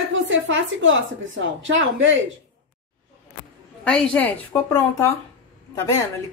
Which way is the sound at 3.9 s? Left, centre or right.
Centre.